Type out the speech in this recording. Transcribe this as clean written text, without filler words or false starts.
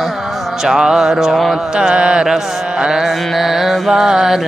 चारों तरफ अनवार।